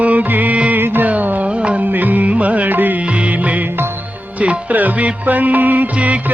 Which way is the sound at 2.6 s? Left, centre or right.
Right.